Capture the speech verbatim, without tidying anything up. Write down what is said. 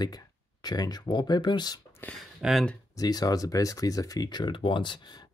Click change wallpapers, and these are the basically the featured ones.